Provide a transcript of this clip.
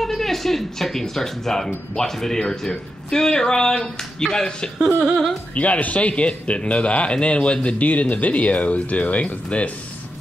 Maybe I should check the instructions out and watch a video or two. Doing it wrong. You got to shake it. Didn't know that. And then what the dude in the video was doing was this.